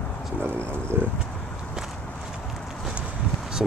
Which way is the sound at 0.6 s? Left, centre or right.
Right.